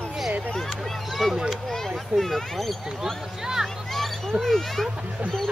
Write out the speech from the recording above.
Yeah, that's The team they're playing pretty good. Oh, stop.